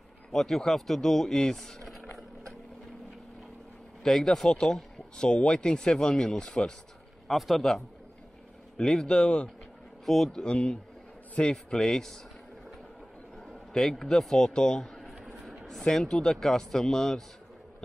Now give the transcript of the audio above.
What you have to do is take the photo, so waiting 7 minutes first. After that, leave the food in safe place, take the photo, send to the customers.